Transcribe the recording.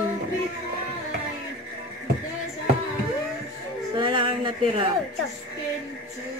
Ito na lang ang natira.